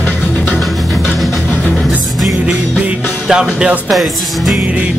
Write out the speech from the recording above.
This is DDP, Diamond Dallas Page. This is DDP.